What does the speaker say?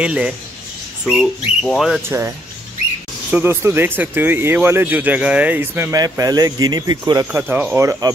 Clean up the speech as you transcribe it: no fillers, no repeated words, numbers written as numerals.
Mail है, सो बहुत अच्छा है। तो दोस्तों देख सकते हो ये वाले जो जगह है इसमें मैं पहले गिनी पिग को रखा था और।